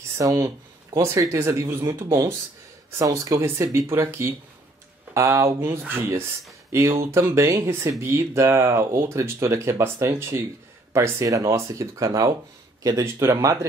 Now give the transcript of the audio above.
Que são, com certeza, livros muito bons. São os que eu recebi por aqui há alguns dias. Eu também recebi da outra editora que é bastante parceira nossa aqui do canal, que é da editora Madre.